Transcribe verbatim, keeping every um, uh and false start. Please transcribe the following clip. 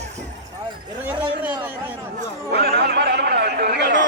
உள்ள நாலு மாடு அனுப்புடா.